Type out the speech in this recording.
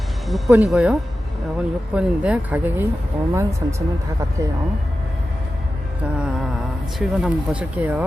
6번이고요. 요건 6번인데 가격이 53,000원 다 같아요. 자, 7번 한번 보실게요.